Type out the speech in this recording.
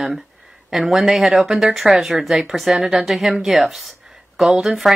And when they had opened their treasure, they presented unto him gifts, gold and